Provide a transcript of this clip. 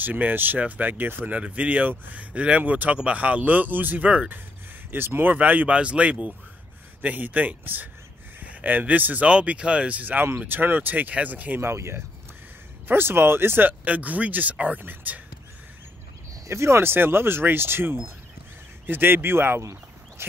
It's your man Chef back again for another video. Today I'm going to talk about how Lil Uzi Vert is more valued by his label than he thinks. And this is all because his album Eternal Atake hasn't came out yet. First of all, it's an egregious argument. If you don't understand, Luv Is Rage 2, his debut album,